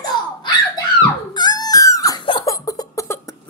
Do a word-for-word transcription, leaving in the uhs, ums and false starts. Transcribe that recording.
No! Oh no!